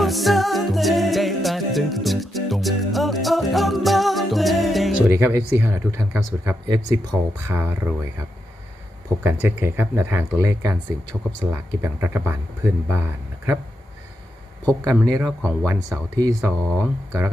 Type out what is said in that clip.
Sunday. Oh, Monday. สวัสดีครับ FC ฮานาทุกท่านครับ สวัสดีครับ FC พอพารวยครับ พบกันเช่นเคยครับในทางตัวเลขการเสี่ยงโชคกับสลากกินแบ่งรัฐบาลเพื่อนบ้านนะครับ พบกันในรอบของวันเสาร์ที่ 2 กรก